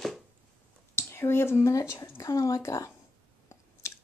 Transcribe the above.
Here we have a miniature, it's kind of like a